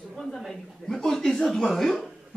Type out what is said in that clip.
Mais eza droit na yo.